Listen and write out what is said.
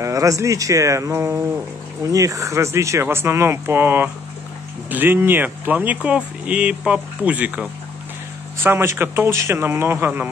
Различия, ну, у них различия в основном по длине плавников и по пузикам. Самочка толще намного.